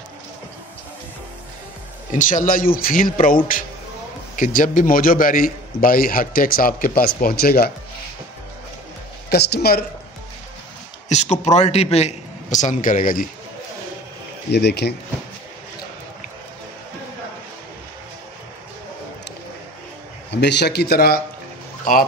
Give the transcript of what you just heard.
इंशाल्लाह you feel proud कि जब भी मोजो बेरी बाई हकटेक्स आपके पास पहुंचेगा, कस्टमर इसको प्रायोरिटी पे पसंद करेगा जी। ये देखें, हमेशा की तरह आप।